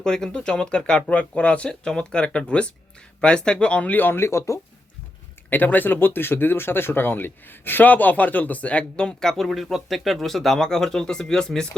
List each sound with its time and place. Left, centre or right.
0.0 s speech: centre
3.9 s speech: left
4.3 s speech: left
5.5 s speech: left; by 11.8 s centre